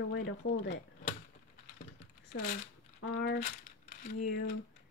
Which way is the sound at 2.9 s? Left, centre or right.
Left.